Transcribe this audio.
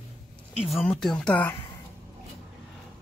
E vamos tentar.